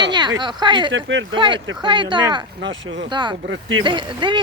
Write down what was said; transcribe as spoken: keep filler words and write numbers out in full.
Ні, хай- Ми- і тепер давайте хай- хай, пом'янемо да, нашого да. побратима. Ди- Дивіться.